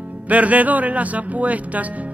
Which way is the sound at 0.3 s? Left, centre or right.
Right.